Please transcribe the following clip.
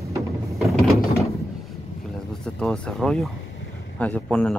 Que les guste todo ese rollo. Ahí se ponen a